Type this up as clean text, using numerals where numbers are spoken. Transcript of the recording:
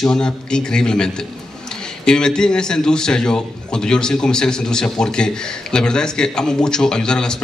Increíblemente. Y me metí en esa industria yo, cuando yo recién comencé en esa industria, porque la verdad es que amo mucho ayudar a las